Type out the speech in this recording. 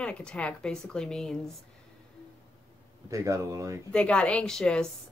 Panic attack basically means they got a little anxious. They got anxious.